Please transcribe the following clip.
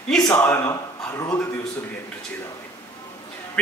ഈ സാധനം 60 ദിവസം നീ എൻട്രി ചെയ്താൽ മതി.